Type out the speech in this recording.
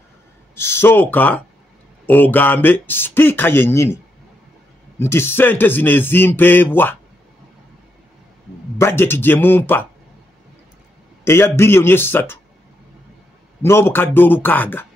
Sooka ogambe sipiika yennyini nti ssente zino ezimpeebwa, bajeti gye mumpa eya biliyoni 3 n'obukadde 600.